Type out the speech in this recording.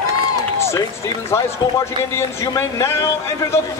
St. Stephen's High School Marching Indians, you may now enter the